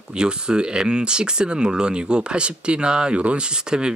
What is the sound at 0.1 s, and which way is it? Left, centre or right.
Speech, right.